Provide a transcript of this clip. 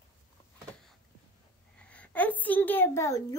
I'm thinking about